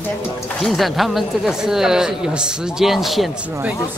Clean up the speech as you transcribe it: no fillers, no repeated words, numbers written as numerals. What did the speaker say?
评审他们这个是有时间限制吗？